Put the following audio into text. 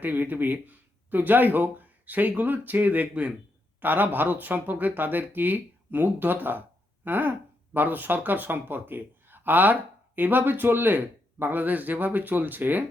TV, তো যাই হোক, সেইগুলো চেয়ে দেখবেন তারা ভারত সম্পর্কে তাদের কি মুগ্ধতা, হ্যাঁ, ভারত সরকার সম্পর্কে। আর এভাবে চললে, বাংলাদেশ যেভাবে চলছে।